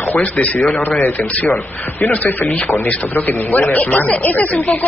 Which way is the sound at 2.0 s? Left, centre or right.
Left.